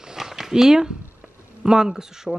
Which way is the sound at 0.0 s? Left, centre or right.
Centre.